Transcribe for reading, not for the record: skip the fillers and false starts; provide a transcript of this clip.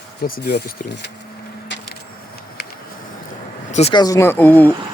29 сторінку. Це сказано у